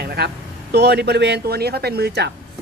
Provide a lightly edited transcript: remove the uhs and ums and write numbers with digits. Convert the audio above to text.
นะครับ ตัวในบริเวณตัวนี้เขาเป็นมือจับ